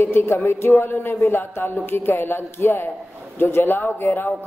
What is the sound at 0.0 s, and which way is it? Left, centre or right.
A man's voice, left.